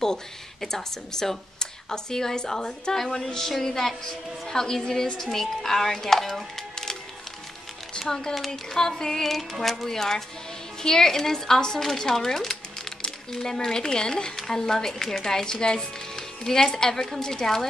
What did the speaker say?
It's awesome. So I'll see you guys all at the top. I wanted to show you that how easy it is to make our ghetto Tongkat Ali coffee wherever we are. Here in this awesome hotel room, Le Meridien. I love it here, guys. You guys, if you guys ever come to Dallas,